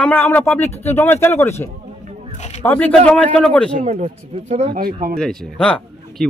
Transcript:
আমরা পাবলিককে জমায়েত কেন করেছে? পাবলিককে জমায়েত কেন করেছে? চাইছে। হ্যাঁ। কি?